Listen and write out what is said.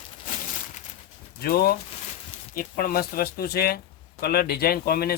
જો, એક પણ મસ્ત વસ્તુ છે. Colour, design, combination.